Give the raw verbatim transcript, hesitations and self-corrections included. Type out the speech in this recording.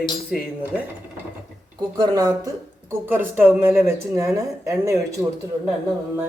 Use ചെയ്യുന്നത്. കുക്കറിനകത്ത് cooker stove മേലെ വെച്ച് ഞാൻ എണ്ണ ഒഴിച്ച് കൊടുത്തിട്ടുണ്ട്. എണ്ണ നന്നായി.